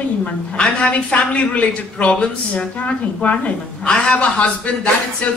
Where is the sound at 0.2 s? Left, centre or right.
Left.